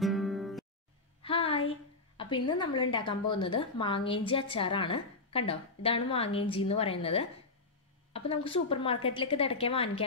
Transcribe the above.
Hi, അപ്പോൾ ഇന്ന് നമ്മൾ ഉണ്ടാക്കാൻ പോകുന്നത് മാങ്ങയിഞ്ചി അച്ചാറാണ്. കണ്ടോ, ഇതാണ് മാങ്ങയിഞ്ചി എന്ന് പറയുന്നത്. അപ്പോൾ നമുക്ക് സൂപ്പർ മാർക്കറ്റിലൊക്കെ ഇടയ്ക്ക് വാങ്ങിക്കാൻ